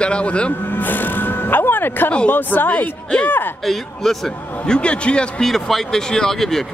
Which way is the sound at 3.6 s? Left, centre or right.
Centre.